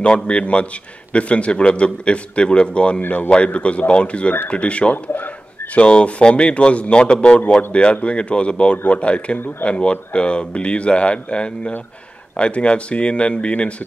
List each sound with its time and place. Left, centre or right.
0.0 s speech: left
3.0 s speech: left
5.8 s speech: left